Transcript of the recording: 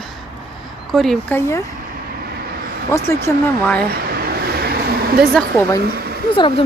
Корівка є. Осликів немає. Десь заховані. Ну, зараз будемо.